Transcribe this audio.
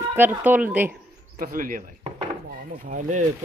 कर तोल दे। तसले लिया भाई। उठा ले।